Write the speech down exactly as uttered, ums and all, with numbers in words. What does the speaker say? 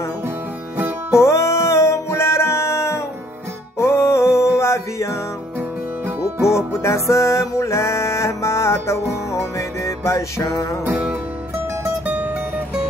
Ô mulherão, ô avião, o corpo dessa mulher mata o homem de paixão.